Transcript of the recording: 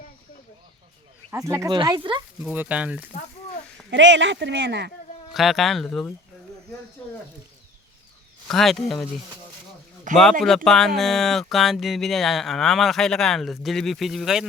असला कसला आहेस रे? बघू काय आणलं. रे लहातर मेना. काय काय आणलं बघू, काय त्याच्यामध्ये? बापूला पान, कांदे बिंदे आणि आम्हाला खायला काय आणलं? जिलेबी फिजिबी काही.